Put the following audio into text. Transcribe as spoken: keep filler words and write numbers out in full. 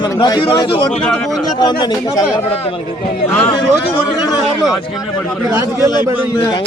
ప్రతిరోజు ఒంటి గంట ఫోన్ చేస్తాను. ప్రతిరోజు ఒంటి గంట సార్లు. ఈ రాజకీయాల్లో పడి.